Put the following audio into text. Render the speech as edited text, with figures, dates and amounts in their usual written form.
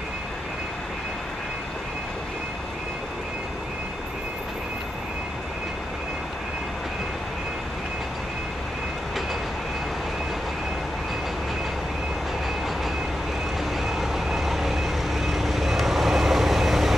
(no speech)